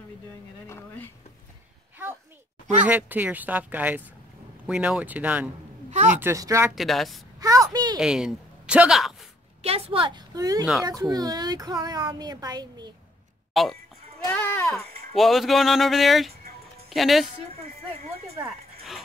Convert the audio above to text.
Be doing it anyway. Help me. We're hip to your stuff, guys. We know what you done. Help. You distracted us. Help me. And took off. Guess what? Literally, ants were literally crawling on me and biting me. Oh. Yeah. What was going on over there, Candace? Super thick. Look at that.